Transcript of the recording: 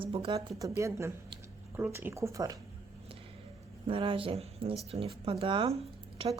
Bogaty, to biedny. Klucz i kufer. Na razie nic tu nie wpada. Czek.